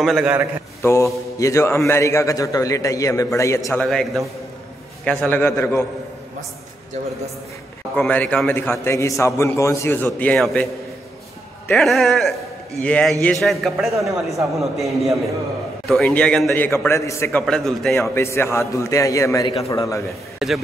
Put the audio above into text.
में लगा रखा है। तो ये जो अमेरिका का जो टॉयलेट है ये हमें बड़ा ही अच्छा लगा एकदम। कैसा लगा तेरे को? मस्त, जबरदस्त। आपको अमेरिका में दिखाते हैं कि साबुन कौन सी यूज़ होती है यहाँ पे। ये शायद कपड़े धोने वाली साबुन होती है इंडिया में। तो इंडिया के अंदर ये कपड़े, इससे कपड़े धुलते हैं यहाँ पे, इससे हाथ धुलते हैं। ये अमेरिका थोड़ा अलग है। जो।